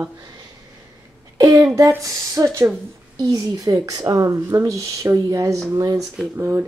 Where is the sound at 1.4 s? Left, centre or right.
Right.